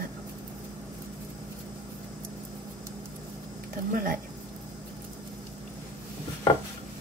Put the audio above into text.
Tan malay.